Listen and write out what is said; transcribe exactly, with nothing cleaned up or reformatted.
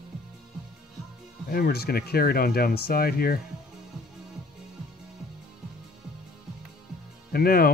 And we're just gonna carry it on down the side here. And now